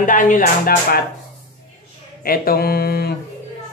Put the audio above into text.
Tandaan nyo lang, dapat etong